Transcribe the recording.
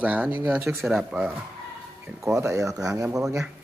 Giá những chiếc xe đạp hiện có tại cửa hàng em các bác nhé.